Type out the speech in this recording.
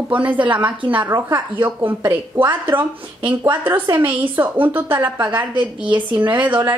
Cupones de la máquina roja, yo compré 4. En 4 se me hizo un total a pagar de $19.